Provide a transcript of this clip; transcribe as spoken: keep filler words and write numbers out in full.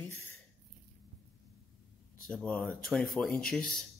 It's about twenty-four inches.